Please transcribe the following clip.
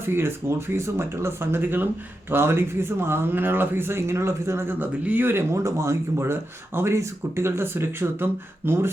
school ഫീസും മറ്റുള്ള സംഗതികളും ട്രാവലിംഗ് ഫീസും അങ്ങനെയുള്ള ഫീസ് ഇങ്ങനെയുള്ള ഫീസുകളൊക്കെ വലിയൊരു എമൗണ്ട് വാങ്ങിക്കുമ്പോൾ അവർ ഈ കുട്ടികളുടെ സുരക്ഷിതത്വം 100%